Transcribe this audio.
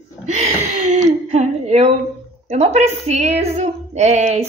Eu não preciso.